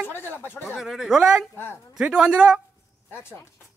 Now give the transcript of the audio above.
Rolling, 3 2 1 0। Action.